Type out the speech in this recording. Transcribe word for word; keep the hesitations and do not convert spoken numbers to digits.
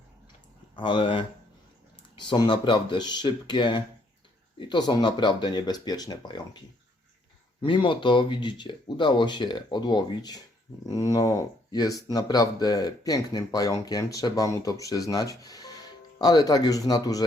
Ale są naprawdę szybkie i to są naprawdę niebezpieczne pająki. Mimo to, widzicie, udało się odłowić. No, jest naprawdę pięknym pająkiem, trzeba mu to przyznać. Ale tak już w naturze.